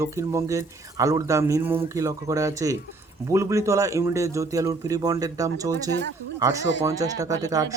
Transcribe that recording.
দক্ষিণবঙ্গের আলুর দাম নিম্নমুখী লক্ষ্য করা যাচ্ছে। বুলবুলিতলা ইউনিটে জ্যোতি আলুর ফ্রি বন্ডের দাম চলছে 850 টাকা থেকে।